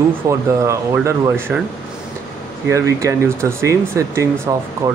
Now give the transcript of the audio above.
For the older version, here we can use the same settings of